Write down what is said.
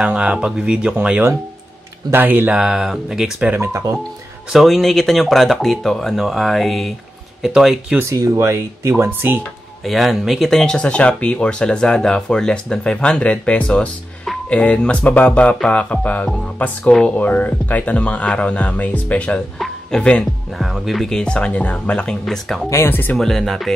Ang pag-video ko ngayon dahil nag-experiment ako. So, yung nakikita niyo product dito, ito ay QCY T1C. Ayan, makikita niyo siya sa Shopee or sa Lazada for less than 500 pesos. And mas mababa pa kapag mga Pasko or kahit anong mga araw na may special event na magbibigay sa kanya na malaking discount. Ngayon, sisimulan na natin.